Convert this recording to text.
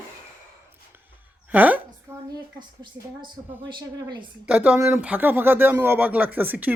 হ্যাঁ, অনেক কাজ করছি, দেখো সোফা পরিষ্কার করে ফেলেছি। তাই তো আমি এরকম ফাঁকা ফাঁকা দিয়ে আমি অবাক লাগতেছি, কি।